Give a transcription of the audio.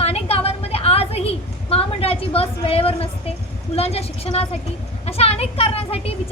अनेक गावांमध्ये आजही महामंडळाची बस वेळेवर नसते. मुलांच्या शिक्षणासाठी, अशा अनेक कारणांसाठी.